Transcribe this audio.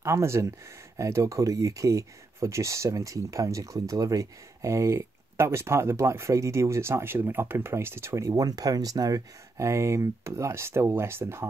Amazon.co.uk for just £17 including delivery. That was part of the Black Friday deals. It's actually went up in price to £21 now, but that's still less than half.